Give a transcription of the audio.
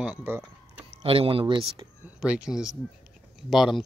But I didn't want to risk breaking this bottom.